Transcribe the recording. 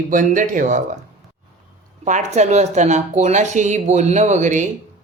बंद ठेवावा. पाठ चालू असताना कोणाशीही बोलणं वगैरे.